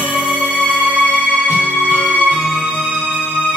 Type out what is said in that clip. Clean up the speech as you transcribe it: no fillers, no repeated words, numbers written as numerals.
(no speech)